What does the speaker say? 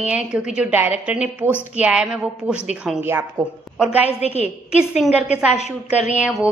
हैं, क्योंकि जो डायरेक्टर ने पोस्ट किया है मैं वो पोस्ट दिखाऊंगी आपको। और गाइस देखिए किस सिंगर के साथ शूट कर रही हैं वो।